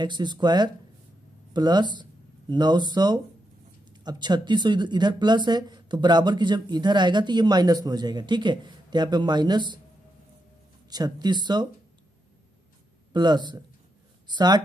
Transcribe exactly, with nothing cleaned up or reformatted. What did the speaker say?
X square plus नौ सौ, अब छत्तीस सौ इधर प्लस है तो बराबर की जब इधर आएगा तो ये माइनस में हो जाएगा, ठीक है। तो यहाँ पे माइनस छत्तीस सौ प्लस साठ।